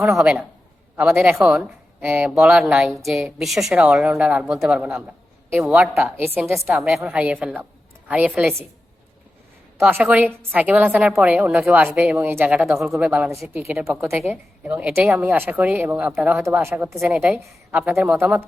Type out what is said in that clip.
হবে না। আমাদের এখন বলার নাই যে বিশ্বসেরা অলরাউন্ডার আর বলতে পারবো না আমরা। এই ওয়ার্ডটা, এই সেন্টেন্সটা আমরা এখন হারিয়ে ফেললাম, হারিয়ে ফেলেছি। তো আশা করি সাকিব আল হাসানের পরে অন্য কেউ আসবে এবং এই জায়গাটা দখল করবে বাংলাদেশের ক্রিকেটের পক্ষ থেকে, এবং এটাই আমি আশা করি এবং আপনারা হয়তো বা আশা করতেছেন এটাই। আপনাদের মতামত।